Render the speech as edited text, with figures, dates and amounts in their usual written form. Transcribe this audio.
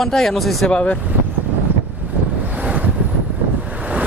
Pantalla, no sé si se va a ver.